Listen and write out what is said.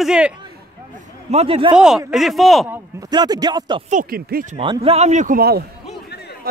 Is it? 4? Is it 4? Did I have to get off the fucking pitch, man? Let Amir come out.